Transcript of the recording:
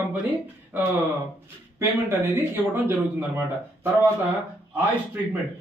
Company payment అనేది ఇవ్వడం జరుగుతుంది అనమాట. తర్వాత ఆయుష్ ట్రీట్మెంట్.